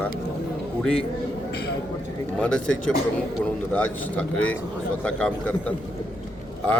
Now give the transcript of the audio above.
कुणी मनसेचे प्रमुख म्हणून राज ठाकरे स्वतः काम करतात.